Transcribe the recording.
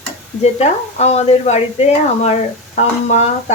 যেটা আমাদের বাড়িতে আমার ঠাম্মা।